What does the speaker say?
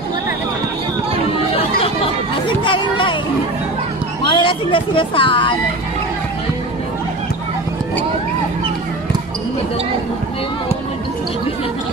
Lasing na rin na eh. Mga lasing na sila sa ano. May.